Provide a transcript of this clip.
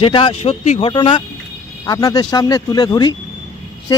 যেটা সত্যি ঘটনা আপনাদের সামনে তুলে ধরি।